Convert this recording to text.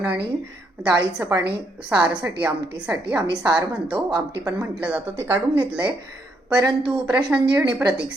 आणि डाळीचं पाणी सारसाठी, आमटीसाठी, आम्ही सार म्हणतो, आमटी पण म्हटलं जातं, ते काढून घेतलं आहे. परंतु प्रशांतजी आणि प्रतीक.